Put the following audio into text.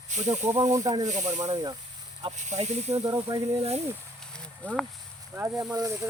కొంచెం కోపంగా ఉంటాను ఎందుకో మరి మన మీద. ఆ పైసలు ఇచ్చిన దొరకు పైసలు వేయాలని రాజా మన ఎక్కడ.